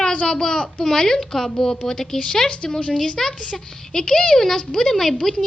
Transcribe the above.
Одразу або по малюнку, або по такій шерсті можна дізнатися, який у нас буде майбутній.